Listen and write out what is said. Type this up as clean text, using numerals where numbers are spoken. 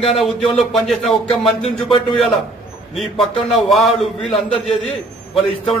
తెలంగాణ ఉద్యమంలో పనిచేసిన ఒక్క మంత్రిని చూపెట్టు. ఇవాళ నీ పక్కన వాళ్ళు వీళ్ళు అందరు చేసి వాళ్ళ ఇష్టం.